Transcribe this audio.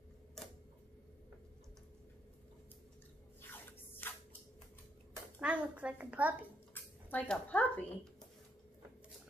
Mine looks like a puppy. Like a puppy?